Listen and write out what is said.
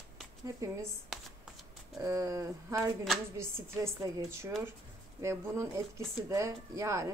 Hepimiz her günümüz bir stresle geçiyor ve bunun etkisi de yarın.